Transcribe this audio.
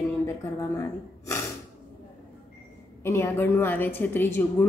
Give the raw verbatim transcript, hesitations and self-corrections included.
અંદર કરવામાં આવી. એની આગળનું આવે છે ત્રીજું ગુણ.